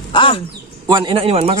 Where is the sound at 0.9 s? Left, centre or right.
Centre.